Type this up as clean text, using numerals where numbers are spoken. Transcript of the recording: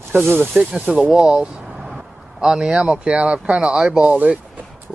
Because of the thickness of the walls on the ammo can, I've kind of eyeballed it.